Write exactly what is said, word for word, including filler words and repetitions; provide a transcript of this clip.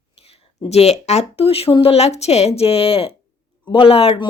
যে এত সুন্দর লাগছে যে বলার।